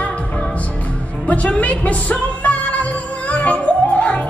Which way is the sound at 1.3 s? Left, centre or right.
Left.